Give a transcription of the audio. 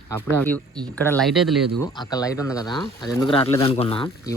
అప్పుడే ఇక్కడ లైట్ అయితే లేదు, అక్కడ లైట్ ఉంది కదా, అది ఎందుకు రావట్లేదు అనుకున్నా. ఈ